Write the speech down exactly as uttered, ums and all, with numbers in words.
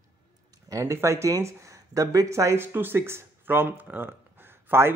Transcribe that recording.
And if I change the bit size to six from, uh, five.